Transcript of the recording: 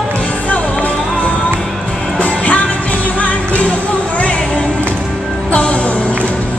So I'm a genuine beautiful friend. Oh.